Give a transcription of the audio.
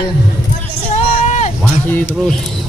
Masih terus.